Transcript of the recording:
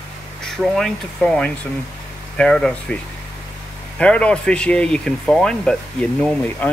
Trying to find some paradise fish. Paradise fish, yeah, you can find, but you normally